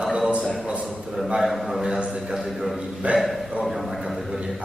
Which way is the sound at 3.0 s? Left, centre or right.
Right.